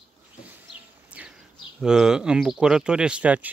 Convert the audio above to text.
Îmbucurător este.